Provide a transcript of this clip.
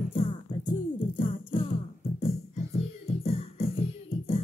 Ta, a tootie ta ta. A tootie ta, a tootie ta.